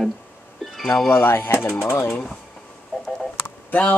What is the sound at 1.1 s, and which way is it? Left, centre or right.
Speech, left.